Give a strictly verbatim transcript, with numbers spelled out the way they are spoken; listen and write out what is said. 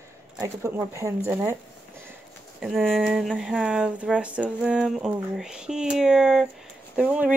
I could put more pens in it. And then I have the rest of them over here. The only reason